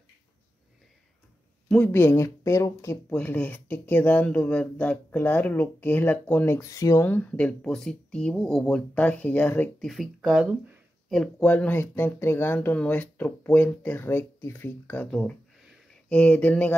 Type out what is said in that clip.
Muy bien, espero que pues les esté quedando, ¿verdad?, claro lo que es la conexión del positivo o voltaje ya rectificado, el cual nos está entregando nuestro puente rectificador. Del negativo.